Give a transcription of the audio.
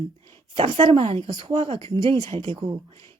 쌉싸름하니까 소화가 굉장히 잘 되고.